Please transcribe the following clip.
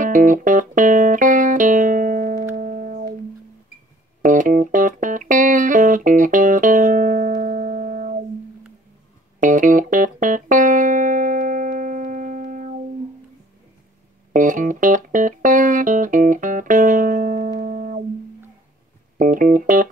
(no speech)